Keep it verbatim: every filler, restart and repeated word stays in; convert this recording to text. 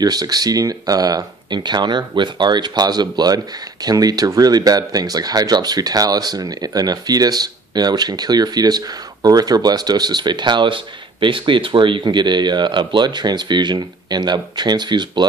Your succeeding uh, encounter with Rh positive blood can lead to really bad things like hydrops fetalis in, in a fetus, uh, which can kill your fetus, or erythroblastosis fetalis. Basically, it's where you can get a, a blood transfusion, and that transfused blood